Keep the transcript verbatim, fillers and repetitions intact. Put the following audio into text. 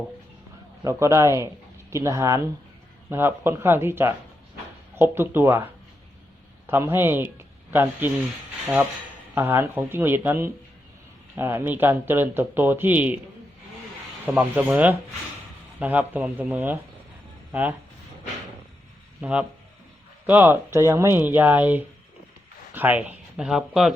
เราก็ได้กินอาหาร นะครับ ค่อนข้างที่จะ ครบทุกตัว ทำให้การกินนะครับอาหารของจิ้งหรีดนั้น มีการเจริญเติบโตที่ สม่ำเสมอ นะครับ สม่ำเสมอ นะ นะครับ ก็จะยังไม่ยาย ไข่นะครับก็